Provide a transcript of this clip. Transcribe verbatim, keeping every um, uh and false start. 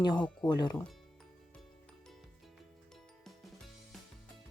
Кольору.